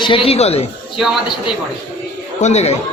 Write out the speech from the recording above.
সে কি করে? সেও আমাদের সাথেই পড়ে। কোন জায়গায়?